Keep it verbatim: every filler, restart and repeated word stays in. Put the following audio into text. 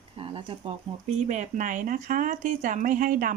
ค่ะเราจะปอกหัวปีแบบไหนนะคะ ที่จะไม่ให้ดำ